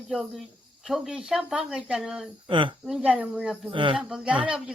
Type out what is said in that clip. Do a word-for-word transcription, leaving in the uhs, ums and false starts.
저기 저기 샴푸 한 거 있잖아. 응. 은자네 문 앞에 그 응. 샴푸. 그 할아버지.